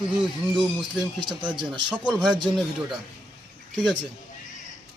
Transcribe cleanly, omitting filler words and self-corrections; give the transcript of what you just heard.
শুধু হিন্দু, মুসলিম, খ্রিস্টান তাদের জন্য না, সকল ভাইয়ের জন্য ভিডিওটা, ঠিক আছে?